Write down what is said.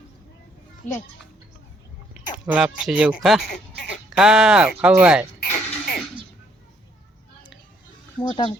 લે. લાપસી જેવું ખા ખા ખવાય. મોટા.